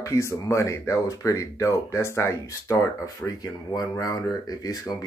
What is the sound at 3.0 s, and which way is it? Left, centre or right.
Speech, left.